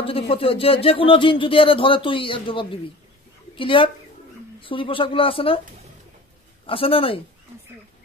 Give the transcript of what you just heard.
যদি ক্ষতি হয়, যে কোনো জিন যদি আরে ধরে তুই এর জবাব দিবি। ক্লিয়ার? চুরি পোশাকগুলো আছে না? আছে না নাই?